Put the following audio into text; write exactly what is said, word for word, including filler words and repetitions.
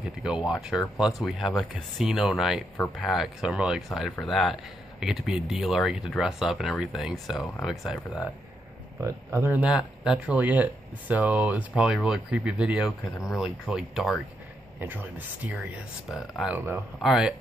Get to go watch her. Plus, we have a casino night for PAX, so I'm really excited for that. I get to be a dealer, I get to dress up and everything, so I'm excited for that. But other than that, that's really it. So this is probably a really creepy video because I'm really, really dark and really mysterious, but I don't know. All right.